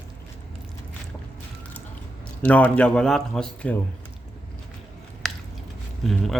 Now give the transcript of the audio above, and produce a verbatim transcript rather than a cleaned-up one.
นอนเยาวราชโฮสเทล อืม